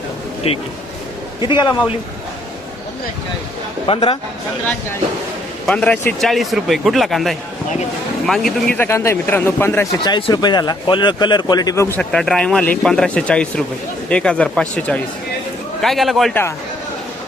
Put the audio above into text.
ठीक आहे. किती गेला माऊली? 15, 1540 रुपये. कुठला कांदा आहे? मांगी तुंगीचा कांदा आहे मित्रांनो. 1540 रुपये झाला. कलर क्वालिटी बघू शकता, ड्राय माल आहे. 1540 रुपये, 1540. काय गेला गोल्टा?